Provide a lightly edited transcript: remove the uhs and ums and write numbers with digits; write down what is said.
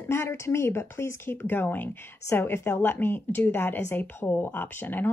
Matter to me, but please keep going. So if they'll let me do that as a poll option. I don't